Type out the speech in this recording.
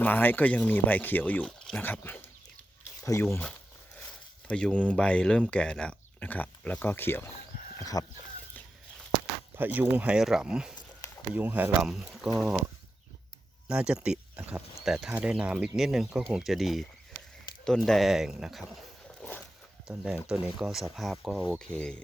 ไม้ก็ยังมีใบเขียวอยู่นะครับ พยุงใบเริ่มแก่แล้วนะครับ แล้วก็เขียวนะครับ พยุงไหหลำ พยุงไหหลำก็ น่าจะติดนะครับ แต่ถ้าได้น้ำอีกนิดนึงก็คงจะดี ต้นแดงนะครับ ต้นแดงต้นนี้ก็สภาพก็โอเค